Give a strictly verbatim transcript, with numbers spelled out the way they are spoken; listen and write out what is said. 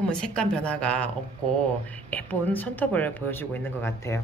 색감 변화가 없고 예쁜 손톱을 보여주고 있는 것 같아요.